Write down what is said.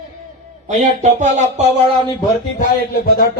અહીંયા ટપાલ આપવા વાળાની ભરતી થાય એટલે બધા.